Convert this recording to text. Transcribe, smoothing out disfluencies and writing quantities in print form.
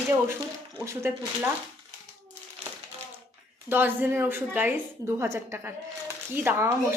যে ওষুধ, ওষুধের পুটলা, 10 দিনের ওষুধ গাইস, 2000 টাকার। কি দাম।